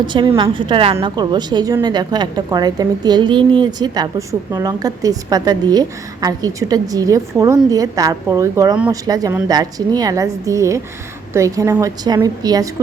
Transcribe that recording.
হচ্ছে আমি মাংসটা রান্না করব, সেই জন্য দেখো একটা কড়াইতে আমি তেল দিয়ে নিয়েছি, তারপর শুকনো লঙ্কা তেজপাতা দিয়ে আর কিছুটা জিরে ফোড়ন দিয়ে, তারপর ওই গরম মশলা যেমন দারচিনি এলাচ দিয়ে, তো এখানে হচ্ছে আমি পেঁয়াজ।